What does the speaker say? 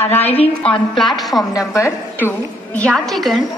Arriving on platform number 2। यात्रीगण।